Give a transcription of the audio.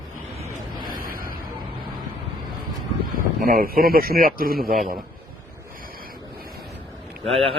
Bana sonunda şunu yaptırdınız abi. Ya.